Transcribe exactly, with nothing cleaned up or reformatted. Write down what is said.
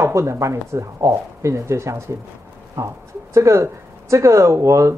不能帮你治好哦，病人就相信。啊，这个这个我。